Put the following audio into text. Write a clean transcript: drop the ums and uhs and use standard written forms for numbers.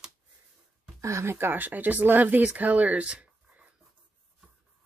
Oh my gosh, I just love these colors.